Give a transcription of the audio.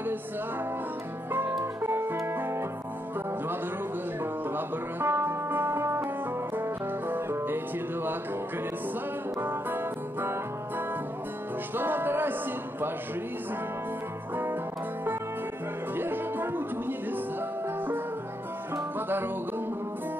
Колеса. Два друга, два брата, эти два колеса, что на трассе по жизни держат путь в небеса, по дорогам.